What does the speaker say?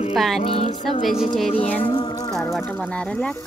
पानी सब भेजिटेरियन घरबाट बनाएर ल्याएको।